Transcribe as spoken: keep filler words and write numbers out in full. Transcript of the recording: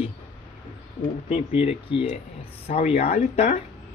O tempero aqui é sal e alho, tá?